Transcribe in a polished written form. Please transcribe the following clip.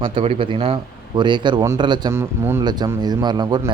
மற்றபடி பார்த்திங்கன்னா ஒரு ஏக்கர் 1.5 லட்சம், 3 லட்சம் இது மாதிரிலாம் கூட.